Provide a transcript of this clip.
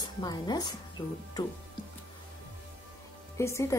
minus root 2। इसी तरह।